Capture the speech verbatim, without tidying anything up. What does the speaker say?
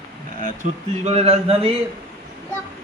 হ্যাঁ, ছত্তিশগড়ের রাজধানী?